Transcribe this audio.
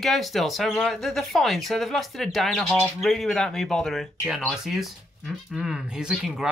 Go still, so they're fine. So they've lasted a day and a half, really without me bothering. See how nice he is? He's looking great.